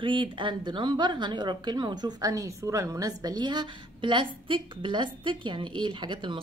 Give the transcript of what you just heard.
Read and number، هنقرا الكلمة ونشوف انهي صورة المناسبة ليها. Plastic، plastic يعني إيه؟ الحاجات.